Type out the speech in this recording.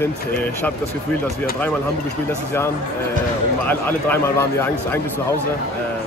Ich habe das Gefühl, dass wir dreimal in Hamburg gespielt letztes Jahr und alle dreimal waren wir eigentlich zu Hause.